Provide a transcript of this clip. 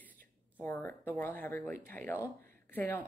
For the World Heavyweight title, because I don't